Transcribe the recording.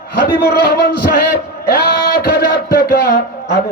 হাবিবুর রহমান সাহেব 1000 টাকা। আমি।